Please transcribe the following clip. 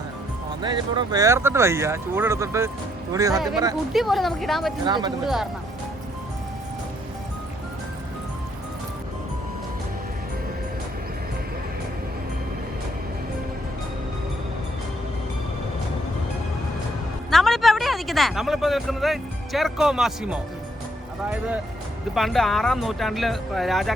വന്നു കഴിഞ്ഞപ്പോ ഇവിടെ വേർത്തിട്ട് വയ്യ, ചൂടെടുത്തിട്ട് തുണി സത്യം പറഞ്ഞാ ഹുഡി പോലെ നമുക്ക് ഇടാൻ പറ്റുന്നില്ല ചൂട് കാരണം. നമ്മളിപ്പോ എവിടെയാ നിൽക്കുന്നത്? നമ്മളിപ്പോ നിൽക്കുന്നത് ചെർക്കോ മാസിമോ. അതായത് ഇത് പണ്ട് 6-ാം നൂറ്റാണ്ടില് രാജാ.